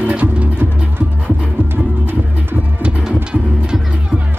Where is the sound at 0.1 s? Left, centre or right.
Right.